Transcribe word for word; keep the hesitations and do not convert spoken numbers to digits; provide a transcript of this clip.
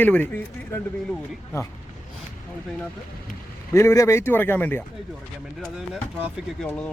Wheel ഊരി. വീ- വീ- രണ്ട് wheel ഊരി. ആ. നമ്മളിപ്പോൾ ഇതിനകത്ത് വീല് ഊരിയ വെയിറ്റ് കുറയ്ക്കാൻ വേണ്ടിയാ. വെയിറ്റ് കുറയ്ക്കാൻ വേണ്ടി. അത് പിന്നെ ട്രാഫിക് ഒക്കെ ഉള്ളത്.